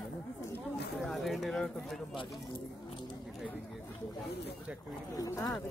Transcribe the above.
आधे घंटे में कम से कम बाजू मूविंग दिखाई देंगे कुछ लोग, कुछ एक्टिविटी। हाँ।